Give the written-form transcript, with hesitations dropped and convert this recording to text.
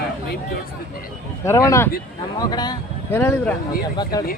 ಯಾರವಣ? ಏನು ಹೇಳಿದ್ರ?